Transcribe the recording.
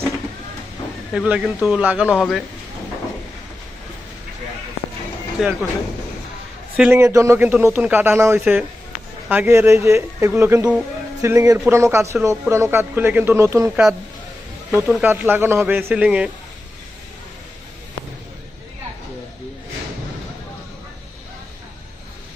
এগুলা কিন্তু লাগানো হবে। চেয়ার করছে। সিলিংয়ের জন্য কিন্তু নতুন কাঠ আনা হয়েছে। আগের এই যে এগুলো কিন্তু সিলিংয়ের পুরানো কাঠ ছিল, পুরানো কাঠ খুলে কিন্তু নতুন কাঠ লাগানো হবে সিলিংয়ে।